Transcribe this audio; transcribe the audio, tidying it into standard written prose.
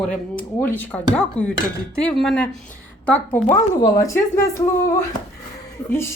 Олічка, дякую тобі. Ти в мене так побалувала, чесне слово. І